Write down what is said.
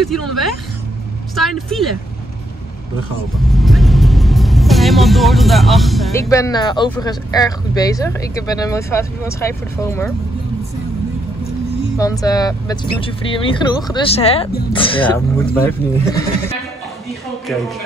Hier onderweg. Sta in de file. Brug open. Helemaal door tot daarachter. Ik ben overigens erg goed bezig. Ik ben een motivatie aan het schrijven voor de Fomer. Want met YouTube verdienen we niet genoeg, dus hè. Ja, we moeten blijven nu. Kijk.